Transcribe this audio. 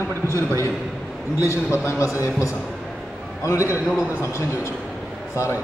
ഞാൻ പഠിപ്പിച്ചൊരു പയ്യൻ ഇംഗ്ലീഷിൽ 10ാം ക്ലാസ്സിൽ A+ ആണ്. അവനൊരിക്കൽ എന്നോട് ഒന്ന് സംശയം ചോദിച്ചു, സാറേ.